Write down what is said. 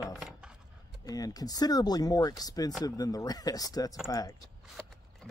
And considerably more expensive than the rest, that's a fact.